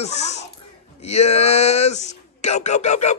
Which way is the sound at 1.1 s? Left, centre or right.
Centre.